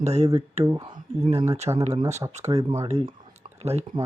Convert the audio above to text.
ದಯವಿಟ್ಟು ಈ ನನ್ನ ಚಾನಲನ್ನು ಸಬ್ಸ್ಕ್ರೈಬ್ ಮಾಡಿ, ಲೈಕ್ ಮಾಡಿ.